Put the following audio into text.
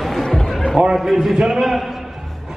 All right, ladies and gentlemen.